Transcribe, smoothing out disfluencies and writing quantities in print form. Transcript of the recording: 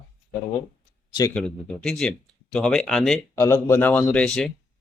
કરવો છે ખેડૂત મિત્રો. ઠીક છે, તો હવે આને અલગ બનાવવાનું રહેશે.